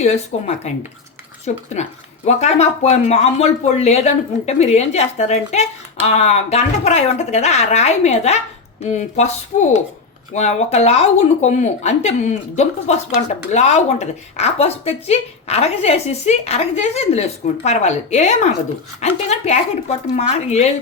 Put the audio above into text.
వేసుకోమాకండి, చెప్తున్నా. ఒకవేళ మా మామూలు పొడి లేదనుకుంటే మీరు ఏం చేస్తారంటే, గంధపు రాయి ఉంటుంది కదా, ఆ రాయి మీద పసుపు ఒక లావున్న కొమ్ము, అంతే దుంప పసుపు అంట, లావు ఉంటుంది. ఆ పసుపు తెచ్చి అరగజేసి ఇందులో వేసుకోండి, పర్వాలేదు, ఏమవ్వదు. అంతేగాని ప్యాకెట్ పొట్టు మా ఏ.